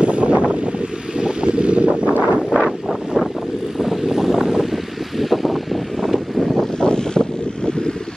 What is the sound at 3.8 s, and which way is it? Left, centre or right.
Vehicle, centre.